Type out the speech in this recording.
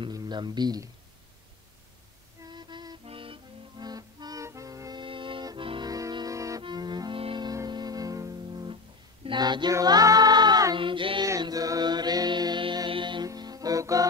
Najua nchi nzuri huko.